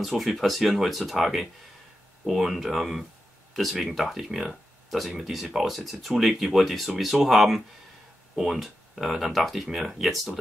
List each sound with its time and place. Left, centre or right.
0.0 s speech: centre